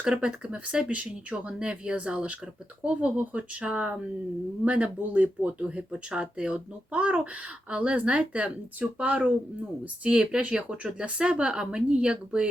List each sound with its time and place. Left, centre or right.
0.0 s a woman's voice: centre